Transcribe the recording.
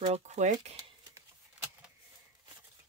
real quick.